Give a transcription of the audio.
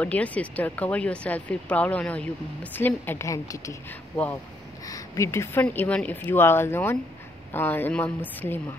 Dear sister, cover yourself, be proud on your Muslim identity. Wow. Be different even if you are alone. I'm a Muslima.